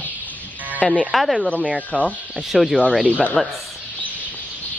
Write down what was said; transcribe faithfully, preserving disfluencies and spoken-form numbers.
And the other little miracle, I showed you already, but let's